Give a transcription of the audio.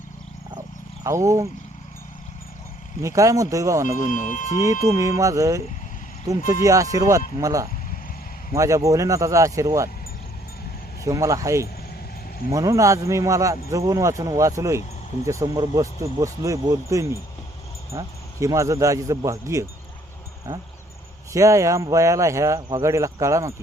अहो, मी काय म्हणतोय भावानं बहिणीनो, की तुम्ही माझं तुमचं जे आशीर्वाद मला, माझ्या भोलेनाथाचा आशीर्वाद हे मला आहे, म्हणून आज मी मला जगून वाचून वाचलोय, तुमच्यासमोर बसलोय, बोलतोय मी. हां, हे माझं दाजीचं भाग्य. हां, ह्या बायाला, ह्या वगाडीला कळा ना.